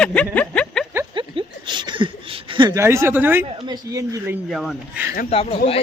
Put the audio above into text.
જાય છે તો જોઈ. અમે સીએનજી લઈને જવાના. એમ તો આપણો.